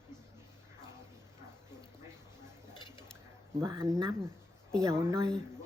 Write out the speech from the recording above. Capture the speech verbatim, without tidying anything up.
หวานนำเปรี้ยวหน่อย